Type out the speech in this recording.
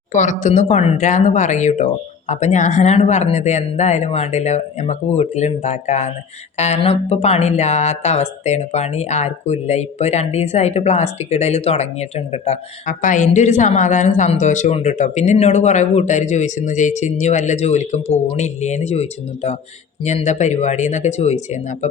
പുറത്തുനിന്ന് കൊണ്ടുവരാമെന്ന് പറയും കേട്ടോ. അപ്പം ഞാനാണ് പറഞ്ഞത് എന്തായാലും വേണ്ടില്ല, നമുക്ക് വീട്ടിലുണ്ടാക്കാമെന്ന്. കാരണം ഇപ്പോൾ പണിയില്ലാത്ത അവസ്ഥയാണ്, പണി ആർക്കും ഇല്ല. ഇപ്പോൾ 2 ദിവസമായിട്ട് പ്ലാസ്റ്റിക് ഇടൽ തുടങ്ങിയിട്ടുണ്ട് കേട്ടോ. അപ്പം അതിന്റെ ഒരു സമാധാനം സന്തോഷവും ഉണ്ട് കേട്ടോ. പിന്നെ എന്നോട് കുറേ കൂട്ടുകാർ ചോദിച്ചിരുന്നു, ചേച്ചി ഇനി വല്ല ജോലിക്കും പോകണില്ലേന്ന് ചോദിച്ചിരുന്നു കേട്ടോ. ഇനി എന്താ പരിപാടി എന്നൊക്കെ ചോദിച്ചിരുന്നു. അപ്പം.